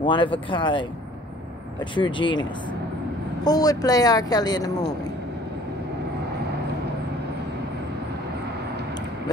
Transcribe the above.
One of a kind. A true genius. Who would play R. Kelly in the movie?